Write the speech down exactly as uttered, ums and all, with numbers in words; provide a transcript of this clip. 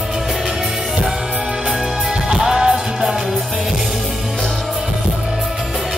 Eyes without a face.